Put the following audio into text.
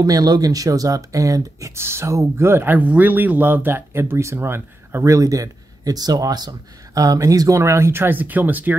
Old Man Logan shows up, and it's so good. I really love that Ed Brisson run. I really did. It's so awesome. And he's going around. He tries to kill Mysterio.